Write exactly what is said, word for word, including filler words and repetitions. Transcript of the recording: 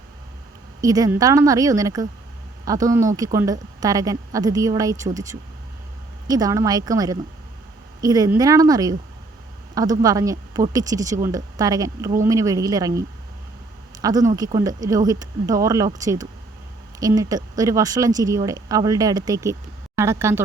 ഇതെന്താണെന്നറിയോ നിനക്ക്? അതൊന്ന് നോക്കിക്കൊണ്ട് തരകൻ അതിഥിയോടായി ചോദിച്ചു. ഇതാണ് മയക്കുമരുന്ന്. ഇതെന്തിനാണെന്നറിയോ? അതും പറഞ്ഞ് പൊട്ടിച്ചിരിച്ചുകൊണ്ട് തരകൻ റൂമിന് വെളിയിലിറങ്ങി. അത് നോക്കിക്കൊണ്ട് രോഹിത് ഡോർ ലോക്ക് ചെയ്തു. എന്നിട്ട് ഒരു വഷളൻ ചിരിയോടെ അവളുടെ അടുത്തേക്ക് നടക്കാൻ തുടങ്ങി.